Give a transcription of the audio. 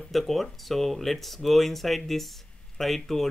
The code. So let's go inside this write to.